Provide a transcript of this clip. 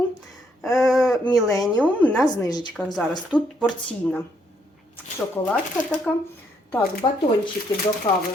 Міленіум на знижечках зараз. Тут порційна шоколадка така. Так, батончики до кави.